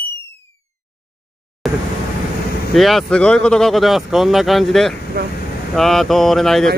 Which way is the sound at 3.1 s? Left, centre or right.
Centre.